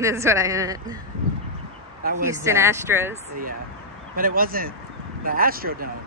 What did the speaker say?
That's what I meant. That was Houston Astros. Yeah, but it wasn't the Astrodome.